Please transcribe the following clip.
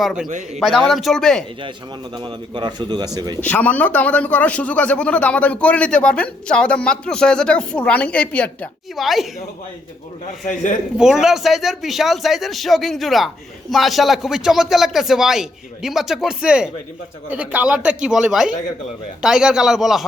পারবেন। ভাই, দামাদামি চলবে? এটা সামান্য দামাদামি করার সুযোগ আছে ভাই। সামান্য দামাদামি করার সুযোগ আছে বন্ধুরা, দামাদামি করে নিতে পারবেন। চাওয়া দাম মাত্র 6000 টাকা, ফুল রানিং এই পিয়ারটা। কি ভাই? ভাই, বোল্ডার সাইজের। বোল্ডার সাইজের, বিশাল সাইজের শৌখিন জোড়া, মাশাআল্লাহ, খুবই চমৎকার লাগতেছে ভাই। ডিম বাচ্চা করছে? ভাই, ডিম বাচ্চা করা। এটা কালারটা কি বলে ভাই? টাইগার কালার ভাইয়া। টাইগার কালার বলা হয়।